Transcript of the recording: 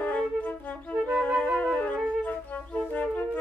(no speech)